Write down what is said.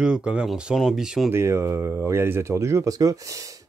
Quand même, on sent l'ambition des réalisateurs du jeu parce que